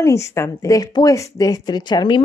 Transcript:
Al instante. Después de estrechar mi